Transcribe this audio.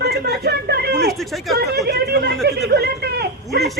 Police ঠিক সেই কাজটা করছে তৃণমূল নেতৃত্বের মধ্যে। পুলিশ।